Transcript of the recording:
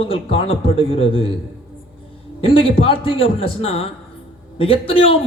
காணப்படுகிறது. இன்றைக்கு பார்த்தீங்க அப்படின்னு சொன்னா எத்தனையோ.